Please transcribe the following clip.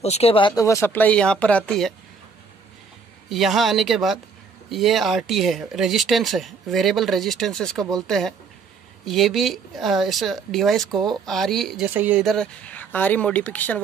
उसके बाद वह सप्लाई यहाँ पर आती है। यहाँ आने के बाद ये RT है, रेजिस्टेंस है, वेरिएबल रेजिस्टेंस इसको बोलते हैं। ये भी इस डिवाइस को RE, जैसे ये इधर RE modification.